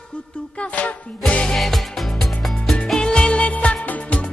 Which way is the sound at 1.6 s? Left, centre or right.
Centre.